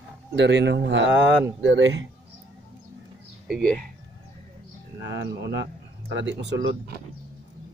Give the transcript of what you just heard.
Dere no ha. Nan. Dere. Sige. Nan mao na para di mo sulod.